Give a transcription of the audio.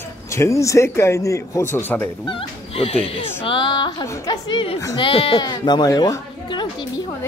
全世界に放送される予定です。ああ、恥ずかしいですね。名前は？黒木美穂。